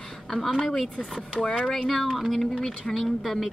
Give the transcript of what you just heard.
I'm on my way to Sephora right now. I'm going to be returning the